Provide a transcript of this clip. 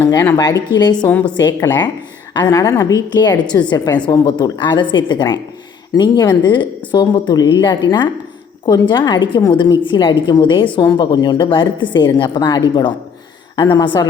நம்ம அடிக்கையிலே சோம்பு சேர்க்கலை, அதனால் நான் வீட்டிலேயே அடித்து வச்சுருப்பேன் சோம்புத்தூள், அதை சேர்த்துக்கிறேன். நீங்கள் வந்து சோம்புத்தூள் இல்லாட்டினா கொஞ்சம் அடிக்கும் போது மிக்சியில் அடிக்கும் போதே சோம்பை கொஞ்சோண்டு வறுத்து சேருங்க, அப்போ தான் அடிபடும் அந்த மசாலா.